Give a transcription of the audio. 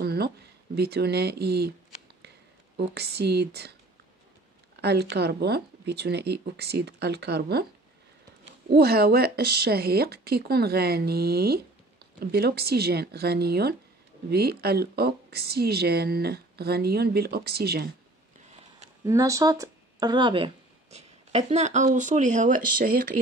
منه بثنائي أكسيد الكربون، بثنائي أكسيد الكربون. وهواء الشهيق كيكون غني بالأكسجين، غني بالأكسجين، غني بالأكسجين. النشاط الرابع، أثناء وصول هواء الشهيق.